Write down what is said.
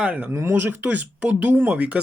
Ну, може, хтось подумав і казав.